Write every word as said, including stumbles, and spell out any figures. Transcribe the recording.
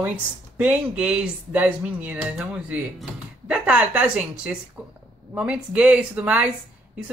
Momentos bem gays das meninas, vamos ver. Detalhe, tá, gente? Esse momentos gays e tudo mais. Isso.